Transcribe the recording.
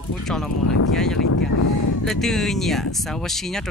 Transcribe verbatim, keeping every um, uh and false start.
Cú cho là một lời kia giờ linh kia lời từ nhẹ sao và xí nhá.